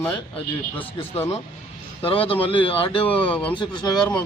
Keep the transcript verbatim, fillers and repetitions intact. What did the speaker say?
ఉన్నాయి, అది ప్రెస్కి ఇస్తాను. తర్వాత మళ్ళీ ఆర్డీఓ వంశీకృష్ణ గారు మాకు.